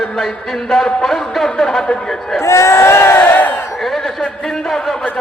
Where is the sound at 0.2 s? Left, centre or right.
Centre.